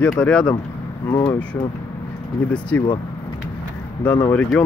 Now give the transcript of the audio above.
Где-то рядом, но еще не достигла данного региона.